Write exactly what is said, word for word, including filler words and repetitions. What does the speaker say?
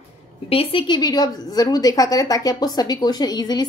Basic की video आप जरूर देखा करें ताकि आपको सभी क्वेश्चन इजीली।